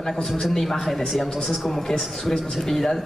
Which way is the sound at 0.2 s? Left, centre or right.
Centre.